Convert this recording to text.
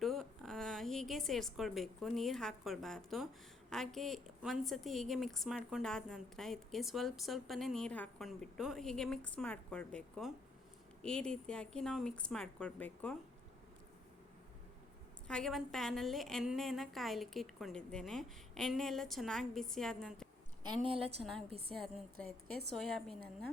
ಹೀಗೆ ಸೇರಿಸ್ಕೊಳ್ಬೇಕು, ನೀರು ಹಾಕ್ಕೊಳ್ಬಾರ್ದು. ಹಾಗೆ ಒಂದು ಸತಿ ಹೀಗೆ ಮಿಕ್ಸ್ ಮಾಡ್ಕೊಂಡಾದ ನಂತರ ಇದಕ್ಕೆ ಸ್ವಲ್ಪ ಸ್ವಲ್ಪನೇ ನೀರು ಹಾಕ್ಕೊಂಡ್ಬಿಟ್ಟು ಹೀಗೆ ಮಿಕ್ಸ್ ಮಾಡ್ಕೊಳ್ಬೇಕು. ಈ ರೀತಿಯಾಗಿ ನಾವು ಮಿಕ್ಸ್ ಮಾಡ್ಕೊಳ್ಬೇಕು. ಹಾಗೆ ಒಂದು ಪ್ಯಾನಲ್ಲಿ ಎಣ್ಣೆನ ಕಾಯಲಿಕ್ಕೆ ಇಟ್ಕೊಂಡಿದ್ದೇನೆ. ಎಣ್ಣೆ ಎಲ್ಲ ಚೆನ್ನಾಗಿ ಬಿಸಿ ಆದ ನಂತರ ಇದಕ್ಕೆ ಸೋಯಾಬೀನನ್ನು.